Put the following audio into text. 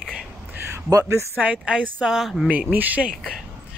But the sight I saw made me shake.